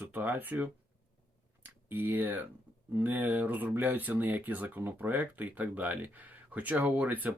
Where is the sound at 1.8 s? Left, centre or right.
Right.